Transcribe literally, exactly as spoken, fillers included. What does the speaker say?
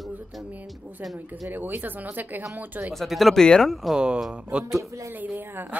Uso también, o sea, no hay que ser egoístas, uno se queja mucho de O sea, ¿a ti te lo pidieron o, o tú? No, hombre, Yo fui la de la idea.